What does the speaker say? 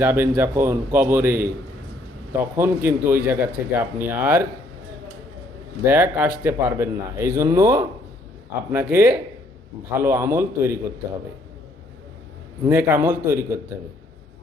যাবেন যখন কবরে, তখন কিন্তু ওই জায়গা থেকে আপনি আর ব্যাক আসতে পারবেন না। এই জন্য আপনাকে ভালো আমল তৈরি করতে হবে, নেক আমল তৈরি করতে হবে।